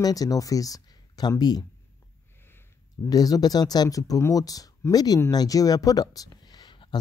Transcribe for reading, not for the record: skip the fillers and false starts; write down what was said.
In office can be. There's no better time to promote made in Nigeria products.